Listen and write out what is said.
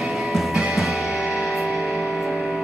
(no speech)